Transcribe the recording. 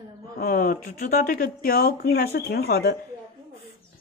哦，只知道这个雕工还是挺好的。